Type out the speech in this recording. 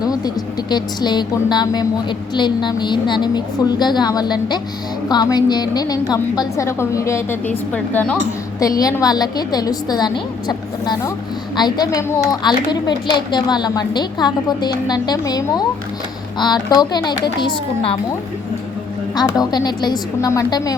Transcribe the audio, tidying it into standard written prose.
Tickets లేకుండా మేము ఎట్లా వెళ్ళినాం ఏందని మీకు ఫుల్గా కావాలంటే కామెంట్ చేయండి. నేను కంపల్సరీ ఒక వీడియో అయితే తీసి పెడతాను, తెలియని వాళ్ళకి తెలుస్తుందని చెప్తున్నాను. అయితే మేము అలిపిరి మెట్లు ఎక్కే వాళ్ళమండి. కాకపోతే ఏంటంటే మేము టోకెన్ అయితే తీసుకున్నాము. ఆ టోకెన్ ఎట్లా తీసుకున్నామంటే మేము.